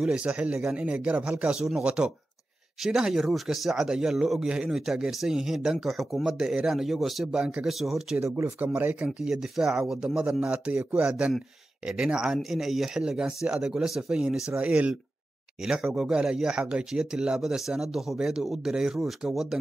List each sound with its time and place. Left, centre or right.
0.0 s a man's voice: centre
8.2 s speech: right
8.5 s a man's voice: right
9.3 s speech: centre